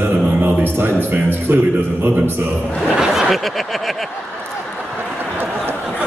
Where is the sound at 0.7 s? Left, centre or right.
Right.